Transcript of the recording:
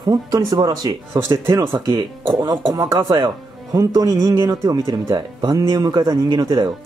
本当に素晴らしい。そして手の先、この細かさよ。本当に人間の手を見てるみたい。晩年を迎えた人間の手だよ。